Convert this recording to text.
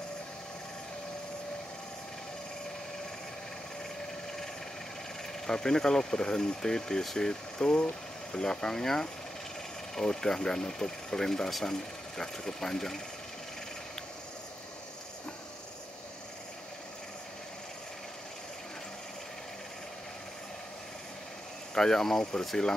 Tapi ini kalau berhenti di situ belakangnya udah nggak nutup perlintasan, udah cukup panjang. Kayak mau bersilang.